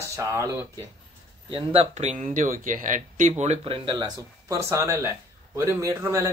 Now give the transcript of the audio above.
ഷാളും ഒക്കെ എന്താ പ്രിന്റ് നോക്കിയേ, അടിപൊളി പ്രിന്റ് അല്ല, സൂപ്പർ സാധനല്ലേ. 1 മീറ്റർ മേലെ.